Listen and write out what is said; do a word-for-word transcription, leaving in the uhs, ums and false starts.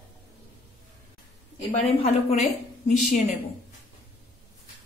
এবারে ভালো করে মিশিয়ে নেব।